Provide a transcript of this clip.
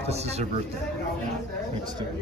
This is her birthday. Next year.